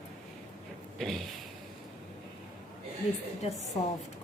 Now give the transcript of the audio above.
মিষ্টিটা সফট।